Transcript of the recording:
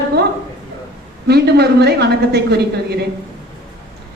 மீண்டும் ஒரு முறை வணக்கத்தை கூறிக்கொள்கிறேன்.